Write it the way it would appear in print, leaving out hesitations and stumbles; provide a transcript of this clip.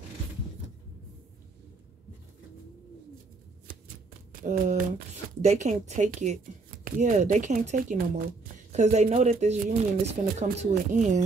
They can't take it. Yeah, they can't take it no more. Because they know that this union is going to come to an end.